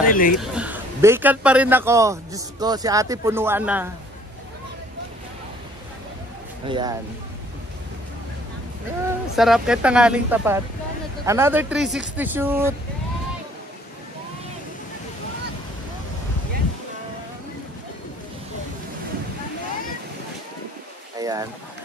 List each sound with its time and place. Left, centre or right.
0.0 s speech: left
0.4 s a man's voice: centre
6.7 s a man's voice: centre
9.0 s speech: centre
21.2 s boat: centre